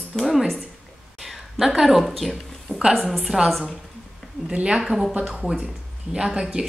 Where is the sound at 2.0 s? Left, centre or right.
Centre.